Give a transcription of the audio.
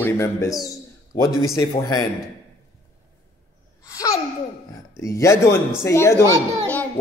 Remembers. What do we say for hand? Yadun. Yadun. Say yadun.